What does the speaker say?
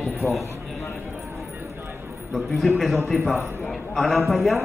Donc nous est présenté par Alain Payat.